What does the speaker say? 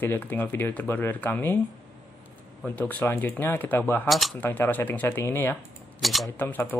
Tidak ketinggalan video terbaru dari kami. Untuk selanjutnya kita bahas tentang cara setting-setting ini ya. Use item satu.